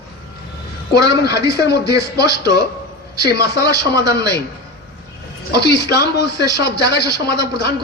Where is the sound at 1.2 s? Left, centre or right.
Left.